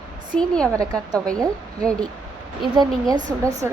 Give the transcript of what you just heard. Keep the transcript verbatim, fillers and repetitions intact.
சீனி அவரைக்காய் துவையல் ரெடி. இதை நீங்கள் சுட சுட.